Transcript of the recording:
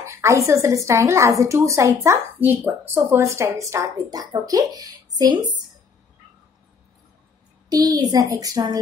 Isosceles triangle as the two sides are equal. So first I will start with that. Okay, since T is an external